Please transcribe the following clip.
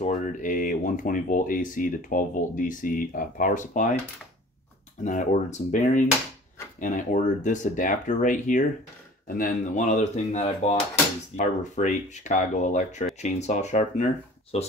Ordered a 120 volt AC to 12 volt DC power supply. And then I ordered some bearings, and I ordered this adapter right here. And then the one other thing that I bought is the Harbor Freight Chicago Electric chainsaw sharpener. So